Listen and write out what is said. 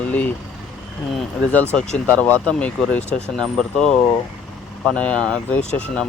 మళ్ళీ రిజల్ట్స్ వచ్చిన తర్వాత మీకు రిజిస్ట్రేషన్ నెంబర్తో పని రిజిస్ట్రేషన్.